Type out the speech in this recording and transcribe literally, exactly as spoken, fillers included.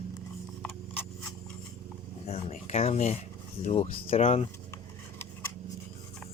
Zamykamy z dwóch stron.